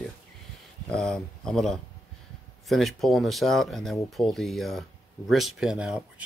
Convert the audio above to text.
I'm going to finish pulling this out, and then we'll pull the wrist pin out, which